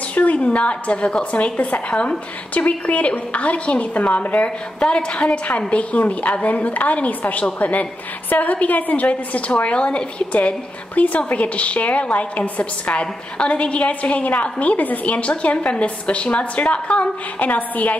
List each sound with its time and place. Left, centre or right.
0.1 s a woman's voice: left
4.7 s a woman's voice: left
11.0 s a woman's voice: left
17.5 s a woman's voice: left